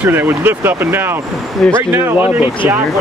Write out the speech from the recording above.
That would lift up and down. Right now, underneath the aqueduct.